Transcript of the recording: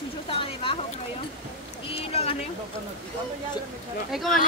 Chucho estaba debajo, creo yo. Y lo agarré. Es como